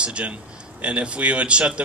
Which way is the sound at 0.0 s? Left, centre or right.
Right.